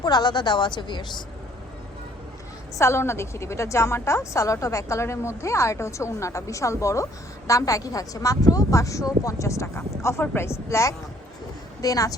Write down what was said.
আলাদা দেওয়া আছে ভিউয়ার্স। সালোয়ারটা দেখিয়ে দিবে। এটা জামাটা, সালোয়ারটা ব্যাক কালারের মধ্যে, আর এটা হচ্ছে ওড়নাটা বিশাল বড়। দামটা একই থাকছে মাত্র 550 টাকা, offer price. Black, দেন আছে।